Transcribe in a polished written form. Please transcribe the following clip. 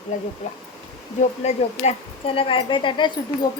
झोपला झोपला झोपला झोपला. चला, बाय बाय, टाटा. सुटू झोपला.